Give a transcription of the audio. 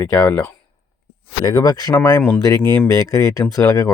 കഴിക്കാമല്ലോ. ലഘുഭക്ഷണമായ മുന്തിരിങ്ങയും bakery ഐറ്റംസുകളൊക്കെ.